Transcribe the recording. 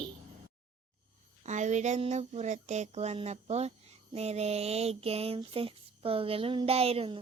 അവിടുന്ന് പുറത്തേക്ക് വന്നപ്പോൾ നിറയെ ഗെയിംസ് എക്സ്പോകൾ ഉണ്ടായിരുന്നു.